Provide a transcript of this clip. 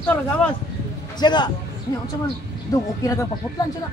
Gawas. Siya nga, niya unsa man dong okay ra kang paputlan siya nga.